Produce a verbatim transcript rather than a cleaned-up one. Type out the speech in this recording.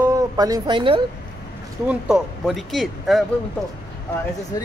Paling final tu untuk body kit, eh, apa untuk uh, aksesori.